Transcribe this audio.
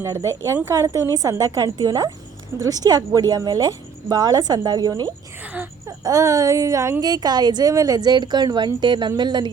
ನಡೆದೆ. ಹೆಂಗೆ ಕಾಣ್ತೀವಿ? ಸಂದಾಗಿ ಕಾಣ್ತೀವನ? ದೃಷ್ಟಿ ಹಾಕ್ಬೇಡಿ ಆಮೇಲೆ, ಭಾಳ ಸಂದಾಗ್ಯವನಿ. ಹಂಗೆ ಹೆಜ್ಜೆ ಮೇಲೆ ಹೆಜ್ಜೆ ಇಟ್ಕೊಂಡು ಒಂಟೆ ನನ್ನ ಮೇಲೆ ನನಗೆ.